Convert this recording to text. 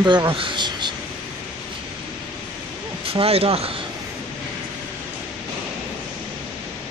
Limburg. Op vrijdag.